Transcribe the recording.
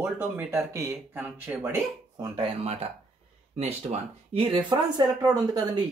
వోల్టోమీటర్కి connect చేయబడి ఉంటాయన్నమాట. Next one, ఈ రిఫరెన్స్ ఎలక్ట్రోడ్ ఉంది కదండి,